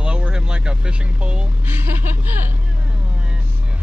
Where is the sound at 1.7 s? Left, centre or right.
Right.